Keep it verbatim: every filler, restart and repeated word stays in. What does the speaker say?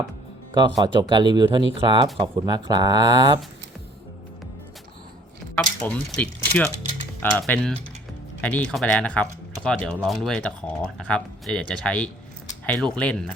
ก็ขอจบการรีวิวเท่านี้ครับ ขอบคุณมากครับ ครับผมติดเชือกเอ่อเป็น ไอ้นี่เข้าไปแล้วนะครับ แล้วก็เดี๋ยวลองด้วยตะขอนะครับเดี๋ยวจะใช้ ให้ลูกเล่นนะ